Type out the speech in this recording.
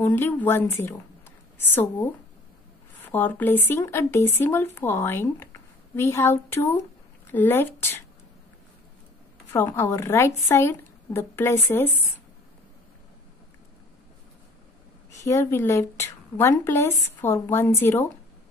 Only 1 0. So for placing a decimal point, we have to left from our right side the places. Here we left one place for 1 0.